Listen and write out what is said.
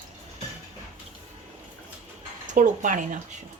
થોડુંક પાણી નાખશું.